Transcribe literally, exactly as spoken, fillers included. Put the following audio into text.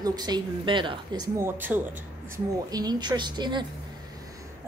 Looks even better. There's more to it. There's more interest in it.